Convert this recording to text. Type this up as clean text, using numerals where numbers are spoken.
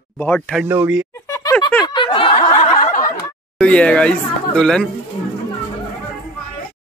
बहुत ठंड होगी। तो ये है गाइस दुल्हन।